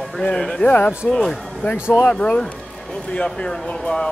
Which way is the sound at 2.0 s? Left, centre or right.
Left.